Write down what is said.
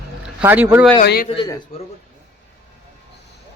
હાડી ભરવા અહીંયા તો. બરોબર.